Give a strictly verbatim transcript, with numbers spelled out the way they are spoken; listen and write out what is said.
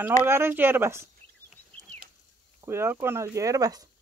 No agarres hierbas. Cuidado con las hierbas.